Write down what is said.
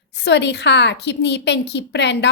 สวัสดีค่ะ คลิปนี้เป็นคลิป random.